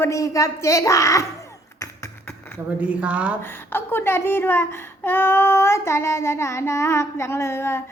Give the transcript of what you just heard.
วัสดีครับเจ๊ดา สวัสดีครับ เอาคุณอาทิตย์ว่าโอ้ยตายแล้วตายแล้วน่าฮักจังเลยว่ะ